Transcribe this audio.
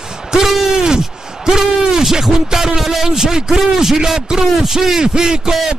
Cruz, Cruz, se juntaron Alonso y Cruz y lo crucificó.